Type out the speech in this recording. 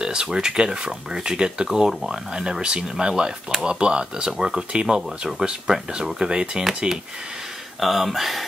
This? Where'd you get it from? Where'd you get the gold one? I never seen it in my life. Blah, blah, blah. Does it work with T-Mobile? Does it work with Sprint? Does it work with AT&T?